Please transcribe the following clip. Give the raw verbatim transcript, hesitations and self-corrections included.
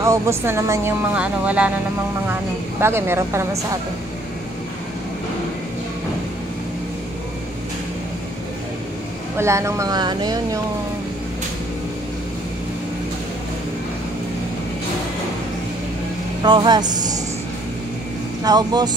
Naubos na naman yung mga ano, wala na namang mga ano. Bagay, meron pa naman sa atin. Wala nang mga ano yun, yung Rojas. Naubos.